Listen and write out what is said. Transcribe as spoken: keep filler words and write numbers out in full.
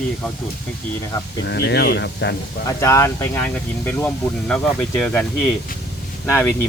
ที่เขาจุดเมื่อกี้นะครับ เป็น มาแล้ว ที่ที่ นะครับอาจารย์ อาจารย์ไปงานกฐินไปร่วมบุญ แล้วก็ไปเจอกันที่ หน้าเวที